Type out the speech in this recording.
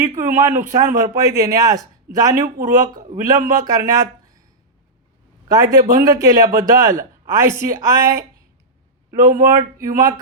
पीक विमा नुकसान भरपाई देण्यास जाणीवपूर्वक विलंब करण्यात कायदेभंग केल्याबद्दल ICICI Lombard विमा.